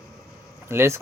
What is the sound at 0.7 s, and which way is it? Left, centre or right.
Speech, right.